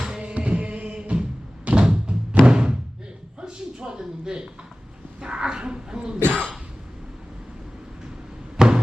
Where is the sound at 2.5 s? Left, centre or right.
Centre.